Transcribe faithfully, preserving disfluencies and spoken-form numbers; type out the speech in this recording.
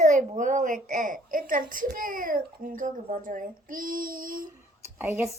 모여올 때 일단 티비 공격을 먼저 해. 삐. 알겠어.